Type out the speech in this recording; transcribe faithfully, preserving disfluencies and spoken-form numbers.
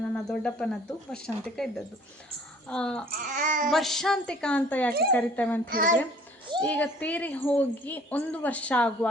ನನ್ನ ದೊಡ್ಡಪ್ಪನದ್ದು ವರ್ಷಾಂತಿಕ ಇದ್ದದ್ದು. ವರ್ಷಾಂತಿಕ ಅಂತ ಯಾಕೆ ಕರಿತೇವೆ ಅಂತ ಹೇಳಿದರೆ, ಈಗ ತೀರಿ ಹೋಗಿ ಒಂದು ವರ್ಷ ಆಗುವ.